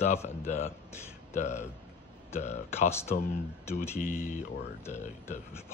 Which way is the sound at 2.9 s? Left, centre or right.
Centre.